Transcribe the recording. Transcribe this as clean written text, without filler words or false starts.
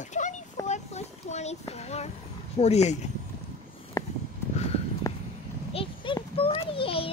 24 plus 24. 48. It's been 48.